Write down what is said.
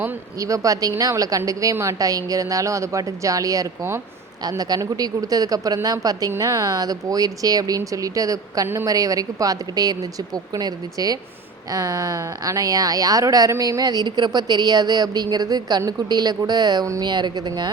இவ பார்த்தீங்கன்னா அவளை கண்டுக்கவே மாட்டா. எங்கே இருந்தாலும் அது பாட்டுக்கு ஜாலியாக இருக்கும். அந்த கன்றுக்குட்டி கொடுத்ததுக்கப்புறம் தான் பார்த்தீங்கன்னா அது போயிடுச்சே அப்படின்னு சொல்லிட்டு அது கண்ணு மறைய வரைக்கும் பார்த்துக்கிட்டே இருந்துச்சு, பொக்குன்னு இருந்துச்சு. ஆனால் யாரோட அருமையுமே அது இருக்கிறப்ப தெரியாது அப்படிங்கிறது கன்றுக்குட்டியில் கூட உண்மையாக இருக்குதுங்க.